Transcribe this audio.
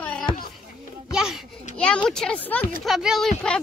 Я ему через ноги пробил и пробил.